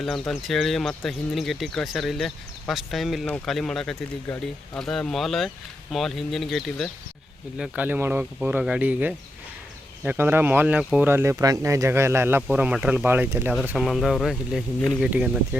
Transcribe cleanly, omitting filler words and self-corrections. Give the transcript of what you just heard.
ಇಲ್ಲ ಅಂತಂತ ಹೇಳಿ ಮತ್ತೆ ಹಿಂದಿನ ಗೇಟಿಗೆ ಕಳ್ಸ್ಯಾರ. ಇಲ್ಲೇ ಫಸ್ಟ್ ಟೈಮ್ ಇಲ್ಲಿ ನಾವು ಖಾಲಿ ಮಾಡಾಕತ್ತಿದ್ವಿ ಗಾಡಿ. ಅದ ಮಾಲ್ ಹಿಂದಿನ ಗೇಟ್ ಇದೆ. ಇಲ್ಲೇ ಖಾಲಿ ಮಾಡ್ಬೇಕು ಪೂರ ಗಾಡಿ ಈಗ. ಯಾಕಂದ್ರೆ ಮಾಲ್ನ್ಯಾಗ ಪೂರ ಅಲ್ಲಿ ಫ್ರಂಟ್ನ್ಯಾಗ ಜಾಗ ಎಲ್ಲ ಎಲ್ಲ ಪೂರ ಮಟ್ರಲ್ ಭಾಳ ಐತಿ ಅಲ್ಲಿ. ಅದ್ರ ಸಂಬಂಧ ಅವರು ಇಲ್ಲಿ ಹಿಂದಿನ ಗೇಟಿಗೆ ಅಂತಂತ ಹೇಳಿ.